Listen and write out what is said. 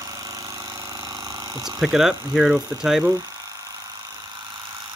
Let's pick it up, hear it off the table.